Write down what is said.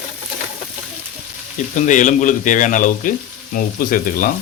இப்போ இந்த எலும்புகளுக்கு தேவையான அளவுக்கு நம்ம உப்பு சேர்த்துக்கலாம்.